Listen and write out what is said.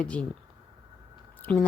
Digne.